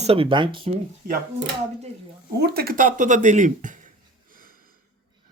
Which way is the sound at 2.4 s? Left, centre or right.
Right.